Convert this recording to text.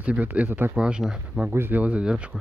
Тебе это так важно, могу сделать задержку.